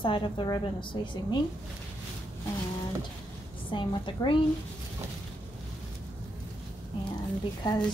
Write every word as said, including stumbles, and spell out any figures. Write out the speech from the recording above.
Side of the ribbon is facing me, and same with the green. And because